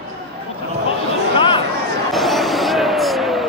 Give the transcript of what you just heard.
What the fuck was that?